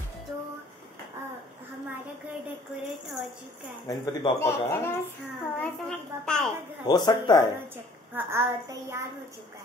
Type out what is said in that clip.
तो हमारा घर डेकोरेट हो चुका है। गणपति बाप्पा का? हाँ, गणपति बाप्पा का घर हो सकता है। तैयार हो चुका है।